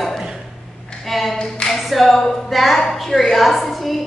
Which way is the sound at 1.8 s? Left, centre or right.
Centre.